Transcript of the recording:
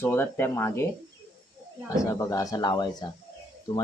जोरात त्या मागे असा बघा, असा लावायचा. तुम्हाला.